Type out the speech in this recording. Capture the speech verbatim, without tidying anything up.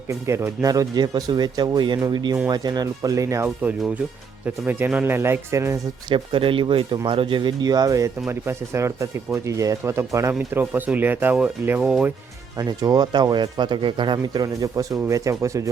કેમ કે રોજના રોજ જે પશુ વેચાવવું હોય એનો વિડીયો હું આ ચેનલ ઉપર લઈને આવતો જ હોઉં છું. તો તમે ચેનલને લાઇક, શેર અને સબસ્ક્રાઈબ કરેલી હોય તો મારો જે વિડીયો આવે એ તમારી પાસે સરળતાથી પહોંચી જાય. અથવા તો ઘણા મિત્રો પશુ લેતા હોય, લેવો હોય અને જોતા હોય, અથવા તો કે ઘણા મિત્રોને જો પશુ વેચાવ પશુ.